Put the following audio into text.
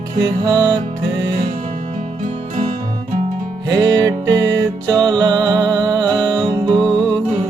হাতে হেঁটে চলা। বহু।